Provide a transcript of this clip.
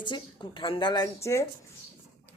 খুব ঠান্ডা লাগছে।